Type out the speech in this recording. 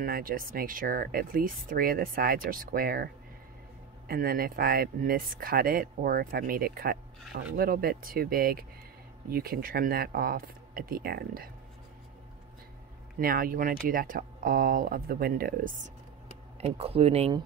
I just make sure at least 3 of the sides are square. And then if I miscut it, or if I made it cut a little bit too big, you can trim that off at the end. Now you want to do that to all of the windows, including